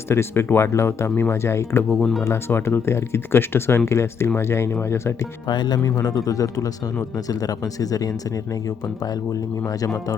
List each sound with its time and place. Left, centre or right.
0.1 s speech: left
1.9 s speech: centre
2.2 s speech: left
5.5 s speech: left
9.6 s speech: left